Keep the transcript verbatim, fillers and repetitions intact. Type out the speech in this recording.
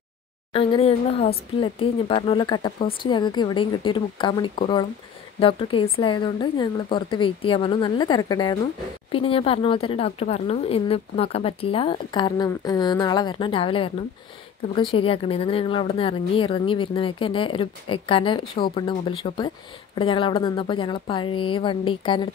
അങ്ങനെ ഞങ്ങൾ ഹോസ്പിറ്റലിലെത്തി. ഞാൻ പറഞ്ഞ പോലെ കട്ട പോസ്റ്റ് ഞങ്ങൾക്ക് ഇവിടെയും കിട്ടിയൊരു മുക്കാൽ മണിക്കൂറോളം. ഡോക്ടർ കേസിലായതുകൊണ്ട് ഞങ്ങൾ പുറത്ത് വെയിറ്റ് ചെയ്യാൻ പറഞ്ഞു. നല്ല തിരക്കുണ്ടായിരുന്നു. പിന്നെ ഞാൻ പറഞ്ഞ പോലെ തന്നെ ഡോക്ടർ പറഞ്ഞു ഇന്ന് നോക്കാൻ പറ്റില്ല, കാരണം നാളെ വരണം, രാവിലെ വരണം, നമുക്ക് ശരിയാക്കണേ. അങ്ങനെ ഞങ്ങൾ അവിടെ നിന്ന് ഇറങ്ങി ഇറങ്ങി വരുന്നവയ്ക്ക് എൻ്റെ ഒരു ഇക്കാൻ്റെ ഷോപ്പുണ്ട്, മൊബൈൽ ഷോപ്പ്. അവിടെ ഞങ്ങൾ അവിടെ നിന്നപ്പോൾ ഞങ്ങളെ പഴയ വണ്ടി ഇക്കാൻ്റെ.